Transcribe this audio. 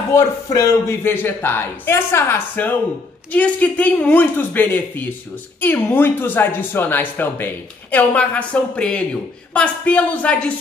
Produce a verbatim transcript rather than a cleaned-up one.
Sabor frango e vegetais. Essa ração diz que tem muitos benefícios e muitos adicionais também. É uma ração premium, mas pelos adicionais